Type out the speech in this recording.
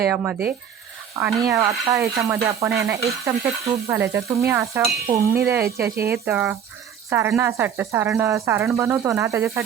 यामध्ये. आणि आता याच्यामध्ये आपण आहे ना 1 चमचा तूप घालायचं. तुम्ही असं फोडणी द्यायची अशी हे सारणासाठी सारण बनवतो ना त्याच्यासाठी.